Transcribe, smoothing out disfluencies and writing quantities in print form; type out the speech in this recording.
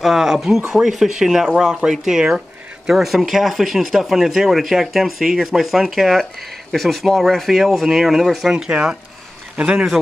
A blue crayfish in that rock right there. There are some catfish and stuff under there with a Jack Dempsey. Here's my suncat. There's some small Raphaels in there and another suncat. And then there's a